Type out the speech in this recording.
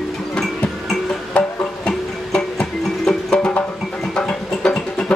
(no speech)